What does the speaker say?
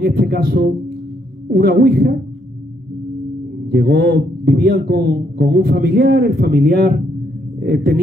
En este caso, una ouija. Llegó, vivían con un familiar, el familiar tenía